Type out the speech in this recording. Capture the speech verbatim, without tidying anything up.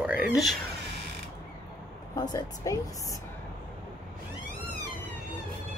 Storage. Closet space.